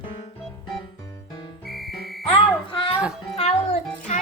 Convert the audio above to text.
อ้าวเท้าเท้าหลุด